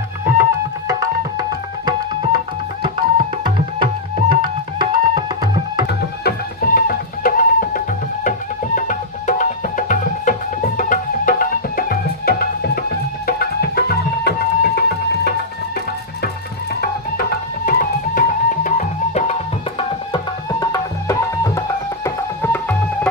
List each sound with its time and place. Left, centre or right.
0.2 s music: centre
1.9 s tabla: centre
3.8 s music: right
5.9 s music: left
17.2 s music: left
19.8 s tabla: centre